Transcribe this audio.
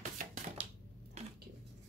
Thank you.